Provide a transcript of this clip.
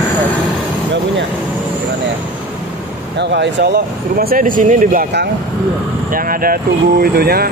Nggak punya. Gimana ya? Ya, kalau insya Allah rumah saya di sini di belakang, yang ada tugu itunya.